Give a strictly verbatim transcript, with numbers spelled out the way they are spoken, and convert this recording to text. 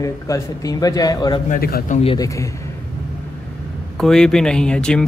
कल से तीन बजे आए और अब मैं दिखाता हूँ, ये देखें कोई भी नहीं है जिम।